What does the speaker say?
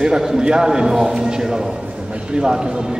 Era curiale no, non c'era l'obbligo, ma il privato era obbligato.